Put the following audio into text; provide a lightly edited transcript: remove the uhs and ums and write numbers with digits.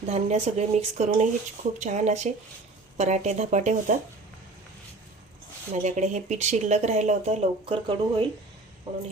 धान्य सगळे मिक्स करूनही खूप छान असे पराठे धपाटे होतात. माझ्याकडे हे पीठ शिल्लक राहिलं होतं, लवकर कडू होईल म्हणून.